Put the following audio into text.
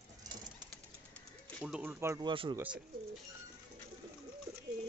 উল্টো উল্টো পাল্ট উড়া শুরু করছে।